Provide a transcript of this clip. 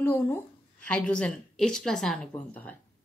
অণু hydrogen H+ আয়নে পরিণত হয়।